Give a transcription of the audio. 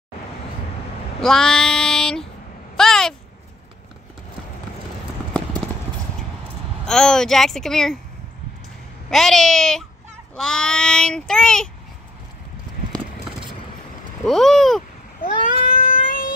Line 5. Oh, Jackson, come here. Ready? Line 3. Ooh. Line.